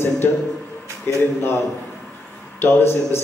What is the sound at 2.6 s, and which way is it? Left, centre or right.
Speech, left.